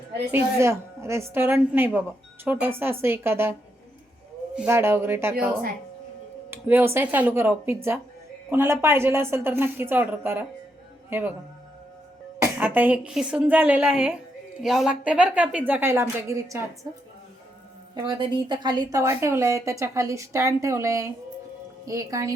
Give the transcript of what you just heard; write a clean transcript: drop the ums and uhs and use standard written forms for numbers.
Pizza restaurant नाही बाबा, छोटंसं असं एखादा गाडा वगैरे टाकावं, व्यवसाय चालू करावं पिझ्झा. कोणाला पाहिजेल असेल तर नक्कीच ऑर्डर करा. हे बघा, आता हे खिसून झालेलं आहे. यावं लागतंय बरं का पिझ्झा खायला आमच्या गिरीशच्या हातचं. हे बघा, त्यांनी इथं खाली तवा ठेवलाय, त्याच्या खाली स्टँड ठेवलंय एक आणि.